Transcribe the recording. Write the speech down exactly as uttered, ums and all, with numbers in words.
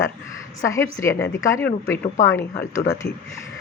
સાહેબશ્રી અને અધિકારીઓનું પેટનું પાણી હલતું નથી.